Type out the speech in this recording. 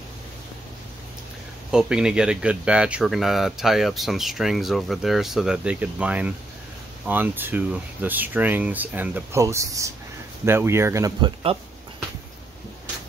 Hoping to get a good batch. We're gonna tie up some strings over there so that they could vine onto the strings and the posts that we are gonna put up.